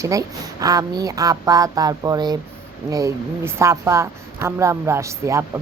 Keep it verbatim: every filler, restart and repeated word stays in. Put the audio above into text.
নাই। আমি, আপা, তারপরে এই সাফা, আমরা আমরা আসছি।